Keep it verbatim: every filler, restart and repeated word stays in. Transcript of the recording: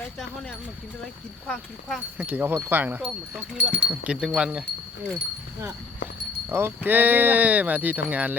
ไอ้จ้าเขาเนี่ยมันกินอะไรกินขว้างกินขว้าง กินข้าวโพดขว้างนะ ก็มันต้องคือละ กินตึงวันไง เอออ่ะ โอเค มาที่ทำงาน